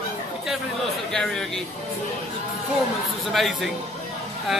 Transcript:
We definitely lost at karaoke. The performance was amazing.